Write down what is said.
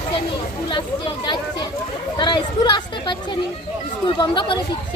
School আসছে যাচ্ছে, তারা স্কুল আসতে পারছে না, স্কুল বন্ধ করে দিচ্ছে।